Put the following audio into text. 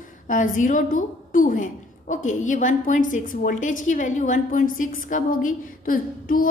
0 to 2 है। Okay, ये 1.6 voltage की वैल्यू 1.6 कब होगी, तो 2।